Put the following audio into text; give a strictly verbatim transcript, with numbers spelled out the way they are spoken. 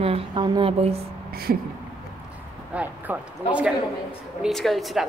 There, down there, boys. Right, come on. We need to go. We need to go to that.